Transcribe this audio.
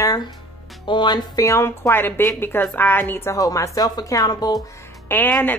On film quite a bit because I need to hold myself accountable, and